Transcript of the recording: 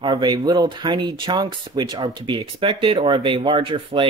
Are they little tiny chunks, which are to be expected, or are they larger flakes?